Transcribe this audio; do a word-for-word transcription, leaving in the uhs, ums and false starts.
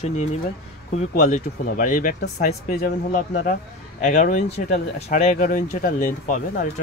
নিয়ে নেবেন, খুবই কোয়ালিটিফুল হবে। আর এই ব্যাগটার সাইজ পেয়ে যাবেন হলো আপনারা এগারো ইঞ্চি, এটা সাড়ে এগারো ইঞ্চি এটা লেন্থ পাবেন। আর এটা।